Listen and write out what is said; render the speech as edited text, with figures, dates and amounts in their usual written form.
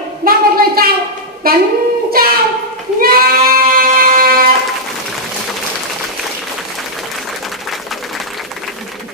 Và một lời chào, kính chào nha.